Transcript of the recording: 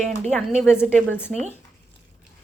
చేయండి అన్ని వెజిటేబుల్స్ని.